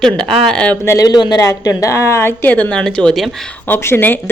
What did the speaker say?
ഉണ്ട്. ആ നിലവിൽ വന്നൊരു ആക്ട് ഉണ്ട്. ആ ആക്ട് ഏതെന്നാണ് ചോദ്യം. Option A, the